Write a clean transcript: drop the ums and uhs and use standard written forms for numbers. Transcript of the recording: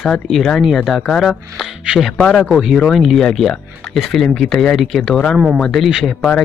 साथ ईरानी अदाकारा शहपारा को हीरोइन लिया गया। इस फिल्म की तैयारी के दौरान मोहम्मद अली शहपारा।